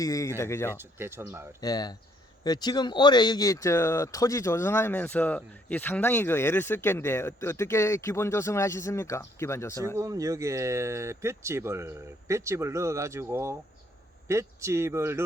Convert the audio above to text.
여기다 그죠? 대촌 마을. 예. 지금 올해 여기 저 토지 조성하면서 이 상당히 그 애를 썼겠는데 어떻게 기본 조성을 하셨습니까? 기반 조성을. 지금 여기에 볏짚을 넣어 가지고 볏짚을.